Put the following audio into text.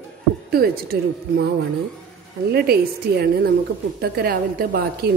പുട്ട് വെച്ചിട്ടൊരു ഉപ്പുമാവാണ്. നല്ല ടേസ്റ്റിയാണ്. നമുക്ക് പുട്ടൊക്കെ രാവിലത്തെ ബാക്കി.